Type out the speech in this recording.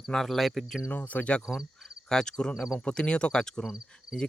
আপনার লাইফের জন্য সজাগ হন, কাজ করুন এবং প্রতিনিয়ত কাজ করুন। নিজেকে।